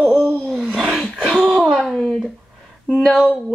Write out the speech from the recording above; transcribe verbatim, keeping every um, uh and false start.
Oh my god. No.